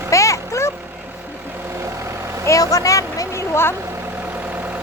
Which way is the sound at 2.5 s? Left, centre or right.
Left.